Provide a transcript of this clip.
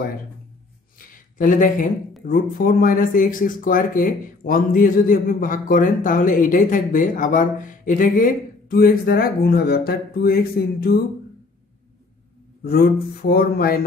তাহলে দেখেন, √4 minus x স্কোয়ারকে ওয়ান দিয়ে যদি আপনি ভাগ করেন, তাহলে এইটাই থাকবে। আবার এটাকে টু এক্স দ্বারা গুণ হবে, অর্থাৎ two x into root four।